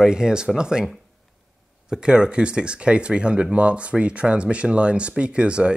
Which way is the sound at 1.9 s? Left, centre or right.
Centre.